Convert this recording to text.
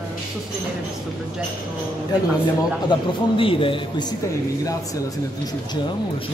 Sostenere questo progetto. E allora andiamo ad approfondire questi temi grazie alla senatrice Virginia Mura.